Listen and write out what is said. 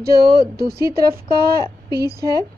जो दूसरी तरफ का पीस है।